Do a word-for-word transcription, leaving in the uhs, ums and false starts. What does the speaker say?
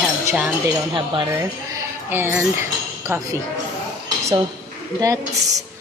Have jam, they don't have butter, and coffee. So that's.